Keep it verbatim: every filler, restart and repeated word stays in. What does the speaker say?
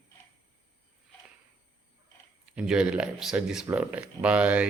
Enjoy the life. Saji's Flavour Tech. Bye.